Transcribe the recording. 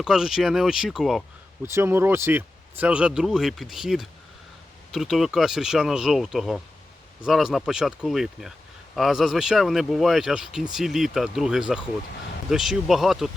Кажучи, я не очікував. У цьому році це вже другий підхід трутовика сірчано-жовтого. Зараз на початку липня. А зазвичай вони бувають аж в кінці літа, другий заход. Дощів багато.